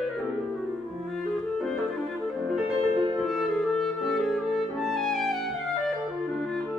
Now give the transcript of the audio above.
(no speech)